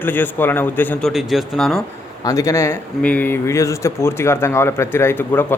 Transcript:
చేసుకోవాలనే ఉద్దేశంతో ఇది చేస్తున్నాను. అందుకనే మీ వీడియో చూస్తే పూర్తిగా అర్థం కావాలి ప్రతి రైతుకు కూడా.